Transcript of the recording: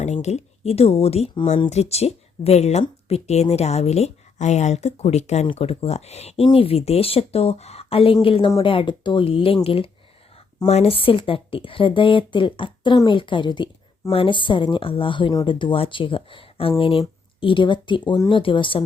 ആണെങ്കിൽ ഇത് ഓതി മന്ത്രിച്ച് വെള്ളം പിറ്റേന്ന് രാവിലെ അയാൾക്ക് കുടിക്കാൻ കൊടുക്കുക. ഇനി വിദേശത്തോ അല്ലെങ്കിൽ നമ്മുടെ അടുത്തോ ഇല്ലെങ്കിൽ മനസ്സിൽ തട്ടി ഹൃദയത്തിൽ അത്രമേൽ കരുതി മനസ്സറിഞ്ഞ് അള്ളാഹുവിനോട് ദുആ ചെയ്യുക. അങ്ങനെ 21 ദിവസം.